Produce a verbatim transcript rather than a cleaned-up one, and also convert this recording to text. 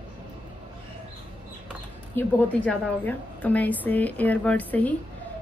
ये बहुत ही ज़्यादा हो गया, तो मैं इसे एयरबड से ही।